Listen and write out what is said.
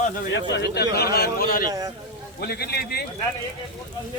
170 ત્રણ વાર મોરારી. ઓલી કેટલી હતી?